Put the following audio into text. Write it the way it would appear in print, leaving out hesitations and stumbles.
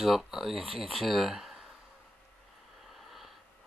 Up each other.